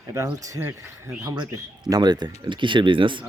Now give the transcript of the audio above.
এটা হচ্ছে ধামরাইতে। ধামরাইতে। এটা কিসের বিজনেস?